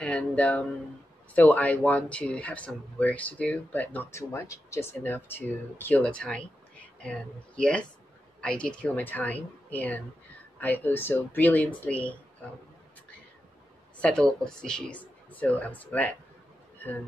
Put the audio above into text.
And so I want to have some work to do, but not too much, just enough to kill the time. And yes, I did kill my time, and I also brilliantly settled all these issues. So I was glad.